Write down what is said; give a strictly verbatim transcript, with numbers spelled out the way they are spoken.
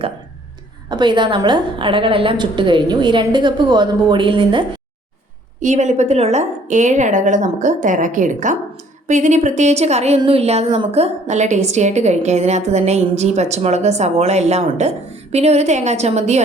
അപ്പോൾ ഇതാ നമ്മൾ അടകളെല്ലാം ചുട്ട് കഴിഞ്ഞു. ഈ രണ്ട് കപ്പ് ഗോതമ്പ് പൊടിയിൽ നിന്ന് ഈ വലിപ്പത്തിലുള്ള ഏഴ് അടകൾ നമുക്ക് തയ്യാറാക്കിയെടുക്കാം. അപ്പോൾ ഇതിന് പ്രത്യേകിച്ച് കറിയൊന്നും ഇല്ലാതെ നമുക്ക് നല്ല ടേസ്റ്റി ആയിട്ട് കഴിക്കാം. ഇതിനകത്ത് തന്നെ ഇഞ്ചി, പച്ചമുളക്, സവോള എല്ലാം ഉണ്ട്. പിന്നെ ഒരു തേങ്ങാ ചമ്മന്തിയോ.